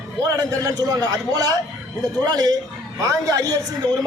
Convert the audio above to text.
போராட்டம் தெரியலன்னு சொல்லுவாங்க. அது போல இந்த தொழிலாளி வாங்கி அரியர்ஸ் இந்த ஒரு.